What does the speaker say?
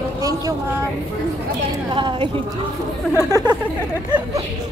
Thank you, ma'am. Bye.